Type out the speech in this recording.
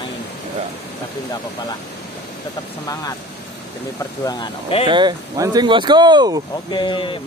Ya. Tapi nggak apa-apa lah. Tetap semangat demi perjuangan. Oke. Oke, mancing bosku. Oke.